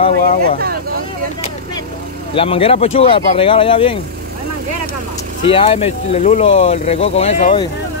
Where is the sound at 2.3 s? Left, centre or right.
Centre.